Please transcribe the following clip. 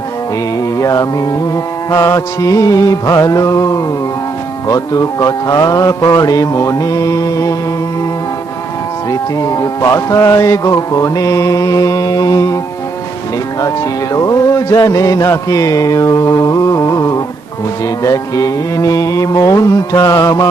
এই আমি আছি ভালো, কত কথা পড়ে মনে, স্মৃতির পাতায় গোপনে লেখা ছিল জানে না কেউ, খুঁজে দেখেনি মনটা।